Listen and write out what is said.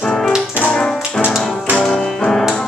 (no speech)